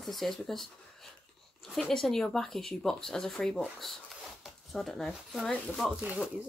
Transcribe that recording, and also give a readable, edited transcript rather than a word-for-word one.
This is because I think they send you a back issue box as a free box. So I don't know. So I open the box is what you